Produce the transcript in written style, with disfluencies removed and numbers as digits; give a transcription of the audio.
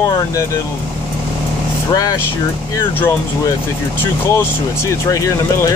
Horn that it'll thrash your eardrums with if you're too close to it. See, it's right here in the middle here.